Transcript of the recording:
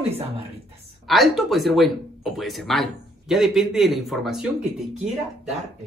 Esas barritas. Alto puede ser bueno o puede ser malo. Ya depende de la información que te quiera dar.